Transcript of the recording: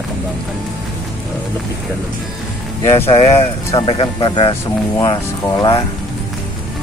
Kembangkan lebih dan lebih. Ya, saya sampaikan kepada semua sekolah.